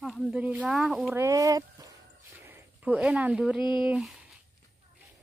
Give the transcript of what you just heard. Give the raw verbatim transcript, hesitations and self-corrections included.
Alhamdulillah urip. Buke nanduri.